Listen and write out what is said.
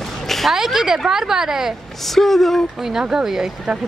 დაიკიდე ბარბარე. სადაო? უი, ნაგავია იქ.